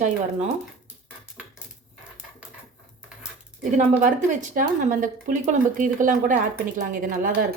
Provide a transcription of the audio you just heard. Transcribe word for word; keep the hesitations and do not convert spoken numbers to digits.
ஆகி வரணும். இது நம்ம வறுத்து வச்சுட்டா நம்ம இந்த புளிக்குழம்புக்கு இதுக்கெல்லாம் கூட ஆட் பண்ணிக்கலாங்க. இது நல்லா தான் இருக்கும்.